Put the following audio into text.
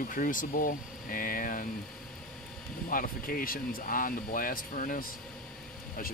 Crucible and the modifications on the blast furnace. I should